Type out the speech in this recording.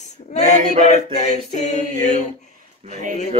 Many birthdays to you. May the